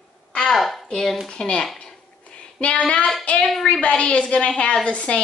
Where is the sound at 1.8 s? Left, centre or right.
Centre.